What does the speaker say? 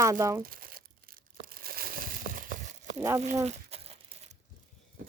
Dobrze.